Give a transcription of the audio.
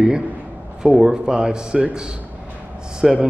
4, 5, 6, 7.